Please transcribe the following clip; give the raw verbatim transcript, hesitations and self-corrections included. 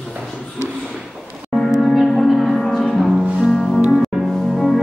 Il pianoforte non è facile.